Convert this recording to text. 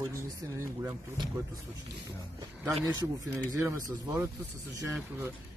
Наистина един голям труд, който свърши до тук. Да, ние ще го финализираме с волята, с решението да